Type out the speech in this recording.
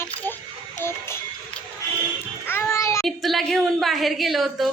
मी तुला घेऊन बाहेर गेलो होतो.